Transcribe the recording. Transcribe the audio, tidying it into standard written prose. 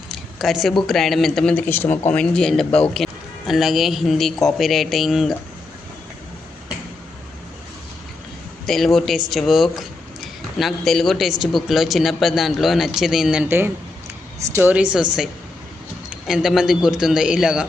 Cursive book రాయడం ఎంతమందికి ఇష్టమో కామెంట్ చేయండి అబ్బా, ఓకే. అలాగే Hindi copy writing, Telugu text book. నాకు తెలుగు టెక్స్ట్ బుక్లో చిన్నప్పటి దాంట్లో నచ్చేది ఏంటంటే స్టోరీస్ వస్తాయి. ఎంతమందికి గుర్తుందో ఇలాగా.